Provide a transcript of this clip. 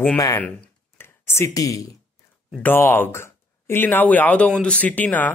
Woman, city, dog. ಇಲ್ಲಿ ನಾವು ಯಾವುದೋ ಒಂದು ಸಿಟಿನ.